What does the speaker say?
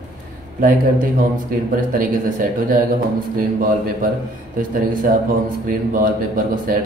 Apply करते ही home screen पर इस तरीके से सेट हो जाएगा home screen wallpaper. तो इस तरीके से आप home screen wallpaper को सेट।